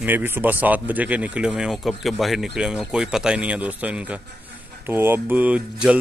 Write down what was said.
मैं भी सुबह 7 बजे के निकले हुए हूँ, कब के बाहर निकले हुए हूँ, कोई पता ही नहीं है दोस्तों इनका। तो अब जल्द।